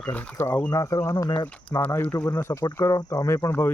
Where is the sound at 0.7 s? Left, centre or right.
Left.